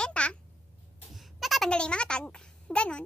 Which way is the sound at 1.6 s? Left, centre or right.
Centre.